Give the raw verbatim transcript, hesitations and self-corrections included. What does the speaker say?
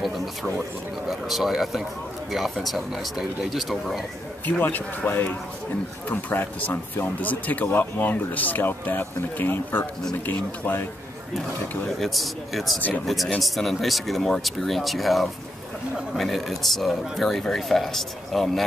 Them to throw it a little bit better. So I, I think the offense had a nice day today, just overall. If you watch a play in, from practice on film, does it take a lot longer to scout that than a game or than a game play in particular? It's it's it's instant, and basically the more experience you have, I mean, it, it's uh, very, very fast. Um, now.